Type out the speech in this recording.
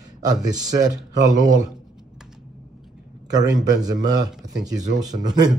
At this set, Halol. Karim Benzema, I think he's also not in